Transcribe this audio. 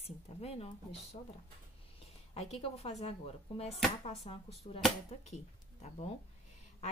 Assim, tá vendo? Ó, deixa sobrar. Aí, o que que eu vou fazer agora? Começar a passar uma costura reta aqui, tá bom?